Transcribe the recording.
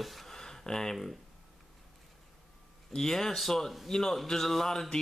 Yeah, so, you know, there's a lot of